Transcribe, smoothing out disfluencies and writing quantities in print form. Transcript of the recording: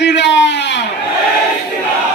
Shriram.